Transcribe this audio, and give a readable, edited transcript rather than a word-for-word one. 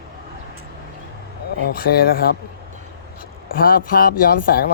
โอเคนะครับ ถ้าภาพย้อนแสง